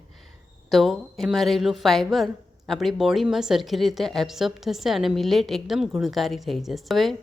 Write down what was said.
તો એમાં રહેલું ફાઇબર આપણી બોડીમાં સરખી રીતે એબ્સોર્બ થશે અને મિલેટ એકદમ ગુણકારી થઈ જશે. હવે.